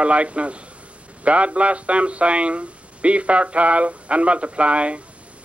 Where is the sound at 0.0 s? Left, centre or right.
Right.